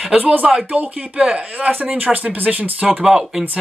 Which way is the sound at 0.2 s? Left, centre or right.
Right.